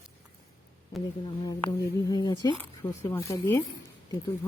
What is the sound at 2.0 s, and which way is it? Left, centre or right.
Speech, centre.